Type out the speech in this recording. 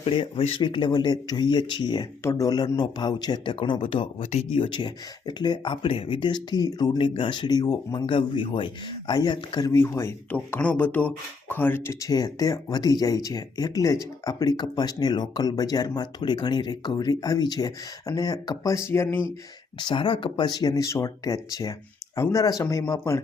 આપણે વૈશ્વિક લેવલે જોઈએ છીએ તો ડોલરનો ભાવ છે તે ઘણો બધો વધી ગયો છે, એટલે આપણે વિદેશથી રૂની ગાંસડીઓ મંગાવવી હોય, આયાત કરવી હોય તો ઘણો બધો ખર્ચ છે તે વધી જાય છે. એટલે જ આપણી કપાસની લોકલ બજારમાં થોડી ઘણી રિકવરી આવી છે અને કપાસિયાની, સારા કપાસિયાની શોર્ટેજ છે. આવનારા સમયમાં પણ.